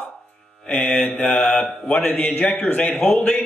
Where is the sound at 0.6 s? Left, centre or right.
Left.